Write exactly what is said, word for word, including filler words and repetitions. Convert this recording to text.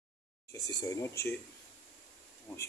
Ya se hizo de noche. Vamos.